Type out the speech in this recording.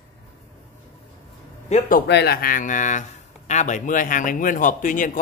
Tiếp tục đây là hàng A70, hàng này nguyên hộp, tuy nhiên có.